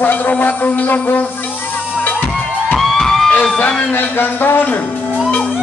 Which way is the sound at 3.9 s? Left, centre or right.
Left.